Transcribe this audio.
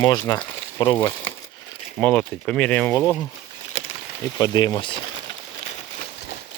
Можна спробувати молотити. Поміряємо вологу і подивимось.